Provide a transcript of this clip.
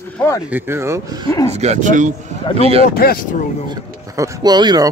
Party. You know, he's got two. I no more pass through, though. Well, you know.